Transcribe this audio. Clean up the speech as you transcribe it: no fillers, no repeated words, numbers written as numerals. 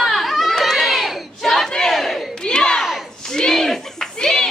3, 4, 5, 6, 7.